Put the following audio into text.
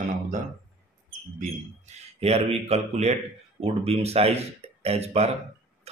Of the beam. Here we calculate wood beam size as per.